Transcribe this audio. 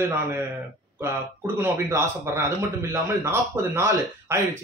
நான் கொடுக்கணும் அப்படின்ற ஆசைப்படுறேன். அது மட்டும் இல்லாமல் 40 நாள் ஆயிடுச்சு.